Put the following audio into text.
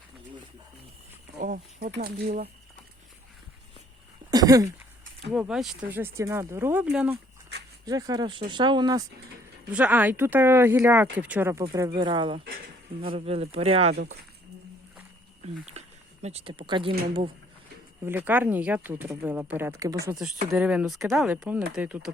О, одна біла. Во, бачите, вже стіна дороблена. Вже хорошо. Ще у нас вже. А, і тут гіляки вчора поприбирала. Наробили порядок. Бачите, поки Діма був в лікарні, я тут робила порядки, бо що це ж цю деревину скидали, пам'ятаєте, і тут.